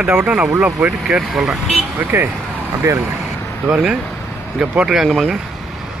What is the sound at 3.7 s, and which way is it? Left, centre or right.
Speech, right.